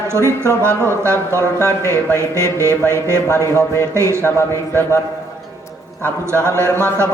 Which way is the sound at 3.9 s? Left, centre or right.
Right.